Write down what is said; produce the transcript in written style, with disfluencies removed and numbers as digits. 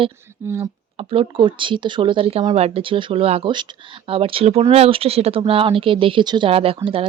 Upload করছি। তো 16 তারিখে আমার বার্থডে ছিল, 16 আগস্ট, আবার ছিল 15 আগস্টে, সেটা তোমরা অনেকে দেখেছো, যারা দেখোনি তারা।